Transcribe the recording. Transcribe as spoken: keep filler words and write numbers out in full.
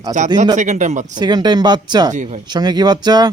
আচ্ছা, তিন দাঁত। সেকেন্ড টাইম বাচ্চা। সেকেন্ড টাইম বাচ্চা। জি ভাই। সঙ্গে কি বাচ্চা?